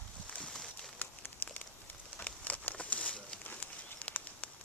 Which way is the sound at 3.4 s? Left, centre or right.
Left.